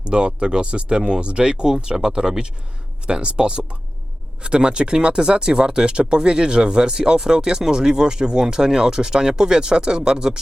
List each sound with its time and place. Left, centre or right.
0.0 s speech: right
3.1 s speech: right